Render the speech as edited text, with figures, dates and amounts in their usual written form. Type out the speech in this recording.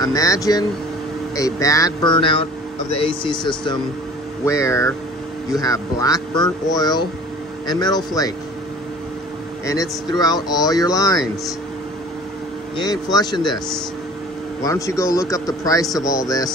Imagine a bad burnout of the AC system where you have black burnt oil and metal flake, and it's throughout all your lines. You ain't flushing this. Why don't you go look up the price of all this?